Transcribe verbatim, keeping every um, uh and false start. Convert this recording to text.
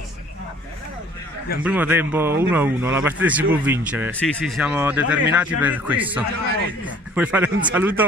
Un primo tempo uno a uno, la partita si può vincere. Sì, sì, siamo determinati per questo. Vuoi fare un saluto?